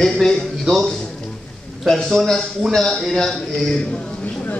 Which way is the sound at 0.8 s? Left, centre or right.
Centre.